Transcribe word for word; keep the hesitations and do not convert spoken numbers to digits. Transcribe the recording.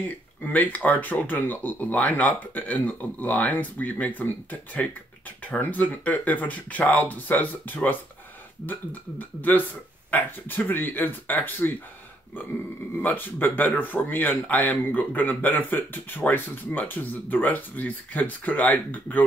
Make our children line up in lines. We make them t- take t- turns. And if a child says to us, this activity is actually much better for me and I am going to benefit twice as much as the rest of these kids, could I go